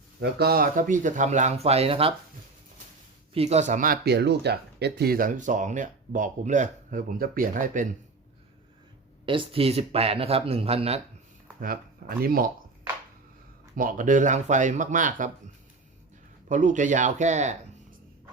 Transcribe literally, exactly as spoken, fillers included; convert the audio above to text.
แล้วก็ถ้าพี่จะทำรางไฟนะครับ พี่ก็สามารถเปลี่ยนลูกจาก เอส ที สามสิบสอง เนี่ยบอกผมเลยเออผมจะเปลี่ยนให้เป็น เอส ที สิบแปด นะครับ หนึ่งพัน นัดนะครับ อันนี้เหมาะ เหมาะกับเดินรางไฟมาก ๆ ครับ เพราะลูกจะยาวแค่